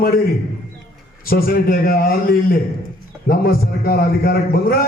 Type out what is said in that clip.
ಮಾಡೀರಿ ಸೊಸೈಟಿಯಾಗ ಅಲ್ಲಿ ಇಲ್ಲಿ. ನಮ್ಮ ಸರ್ಕಾರ ಅಧಿಕಾರಕ್ಕೆ ಬಂದ್ರೆ.